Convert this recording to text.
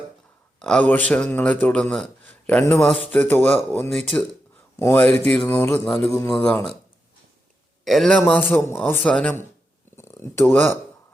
ആഘോഷങ്ങളെ തുടർന്ന് 2 മാസത്തെ തുക ഒന്നിച്ച് 3200 നൽകുന്നതാണ്. എല്ലാ മാസവും അവസാനം തുക.